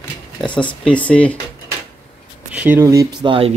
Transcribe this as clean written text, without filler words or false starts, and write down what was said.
Essas PC Chirulips da